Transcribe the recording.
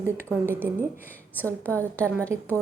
ಇಟ್ಕೊಂಡಿದ್ದೀನಿ. ಸ್ವಲ್ಪ ಟರ್ಮರಿಕ್.